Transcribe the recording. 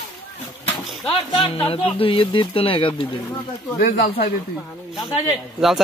ধর ধর। তো দুই দিত না, এক দিতে। দে জাল সাইডে তুই। জাল।